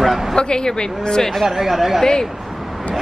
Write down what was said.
Okay, here, babe. Switch. Wait, I got it, I got it, I got it. Babe.